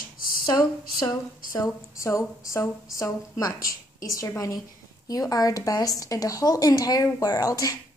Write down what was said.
So, so, so, so, so, so much, Easter Bunny. You are the best in the whole entire world.